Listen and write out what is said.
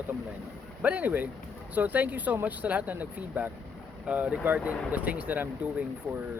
Bottom line. But anyway, so thank you so much sa lahat na nag-feedback regarding the things that I'm doing for